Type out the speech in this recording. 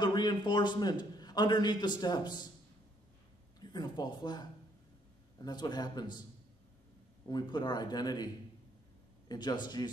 The reinforcement underneath the steps, you're going to fall flat. And that's what happens when we put our identity in just Jesus.